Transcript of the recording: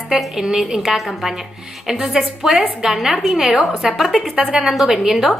En cada campaña. Entonces puedes ganar dinero, o sea, aparte que estás ganando vendiendo,